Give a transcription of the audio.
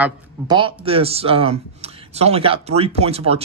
I bought this, it's only got 3 points of